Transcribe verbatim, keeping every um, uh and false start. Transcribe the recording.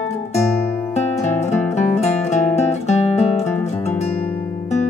(no speech)